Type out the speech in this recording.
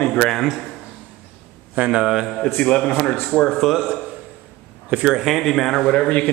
Grand, and it's 1,100 square foot. If you're a handyman or whatever, you can